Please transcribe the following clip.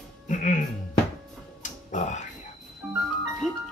Ah, yeah.